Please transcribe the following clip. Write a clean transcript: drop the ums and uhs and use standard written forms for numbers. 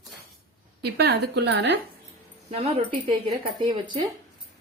இப்போ அதுக்குள்ளார நம்ம ரொட்டி தேய்க்கிற கட்டையை வச்சு.